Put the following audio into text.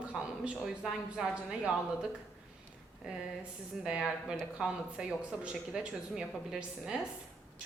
Kalmamış. O yüzden güzelce yağladık. Sizin de eğer böyle kalmadıysa yoksa bu şekilde çözüm yapabilirsiniz.